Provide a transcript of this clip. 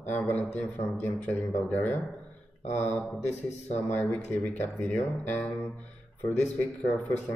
I'm Valentin from DMTrading Bulgaria. This is my weekly recap video, and for this week, firstly